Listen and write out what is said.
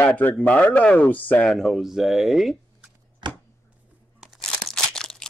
Patrick Marleau, San Jose.